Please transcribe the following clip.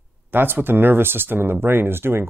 That's what the nervous system in the brain is doing.